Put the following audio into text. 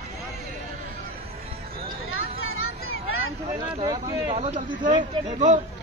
आराम से लेना, देख के। निकालो जल्दी से, देखो।